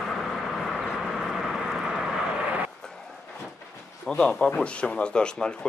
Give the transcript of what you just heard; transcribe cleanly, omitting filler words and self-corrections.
Ну да, он побольше, чем у нас даже на Ольхоне.